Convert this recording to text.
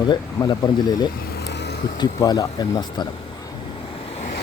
മലപ്പുറം ജില്ലയിലെ കുറ്റിപ്പാല എന്ന സ്ഥലം.